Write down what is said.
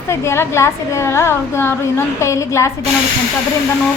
ಇದೆಯಲ್ಲ, ಗ್ಲಾಸ್ ಇದೆಯಲ್ಲ, ಅವ್ರು ಇನ್ನೊಂದು ಕೈಯಲ್ಲಿ ಗ್ಲಾಸ್ ಇದೆ ನೋಡಿ ಫ್ರೆಂಡ್ಸ್. ಅದರಿಂದ.